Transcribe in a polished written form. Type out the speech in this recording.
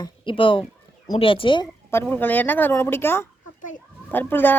இப்போ முடியாச்சு. Purple colour என்ன colour உனக்கு பிடிக்கும்? பர்பிள் தான்.